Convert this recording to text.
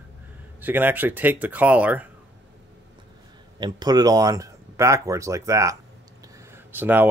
So you can actually take the collar and put it on backwards like that. So now